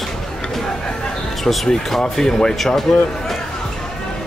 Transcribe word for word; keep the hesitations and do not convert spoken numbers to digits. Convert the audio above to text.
It's supposed to be coffee and white chocolate.